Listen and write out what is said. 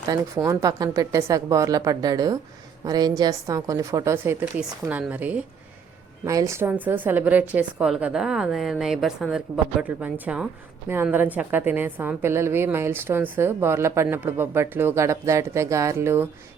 తనకి ఫోన్ పక్కన పెట్టేశాక బోర్లా పడ్డాడు. మరి ఏం చేస్తాం, కొన్ని ఫొటోస్ అయితే తీసుకున్నాను. మరి mile stones celebrate చేసుకోవాలి కదా, అదే నైబర్స్ అందరికి బొబ్బట్లు పంచాం. మేము అందరం చక్కగా తినేసాం. పిల్లలవి మైల్ స్టోన్స్ బోర్లా పడినప్పుడు బొబ్బట్లు, గడప దాటితే గారెలు,